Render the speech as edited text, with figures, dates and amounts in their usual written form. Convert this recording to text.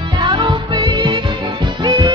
Count on me.